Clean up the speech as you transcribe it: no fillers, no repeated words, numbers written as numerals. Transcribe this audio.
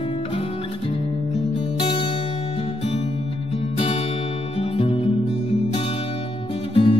(no speech)